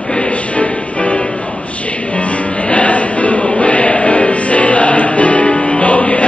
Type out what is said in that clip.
Pretty sure you broke all my shingles. And as it flew away, I heard you say loud and clear, hope you